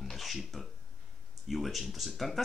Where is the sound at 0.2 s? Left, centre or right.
Centre.